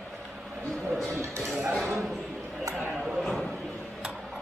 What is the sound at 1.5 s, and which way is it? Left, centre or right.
Speech, right.